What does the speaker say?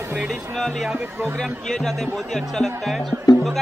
Traditional यहाँ पे programme किए जाते हैं, बहुत ही अच्छा लगता है। तो।